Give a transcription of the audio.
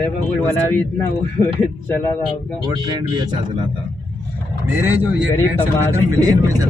वाला भी इतना वो चला था आपका, वो ट्रेंड भी अच्छा चला था। मेरे जो ये ट्रेंड चल रहे थे मिलियन में चल।